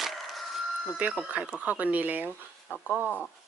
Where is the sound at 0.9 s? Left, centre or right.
Right.